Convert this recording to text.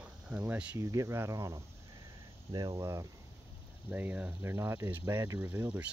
Unless you get right on them. They're not as bad to reveal their.